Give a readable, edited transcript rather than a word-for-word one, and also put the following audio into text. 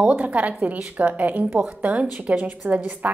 Outra característica importante que a gente precisa destacar